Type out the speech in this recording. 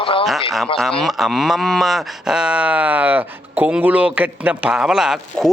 అమ్మమ్మ కొంగులో కట్టిన పావల.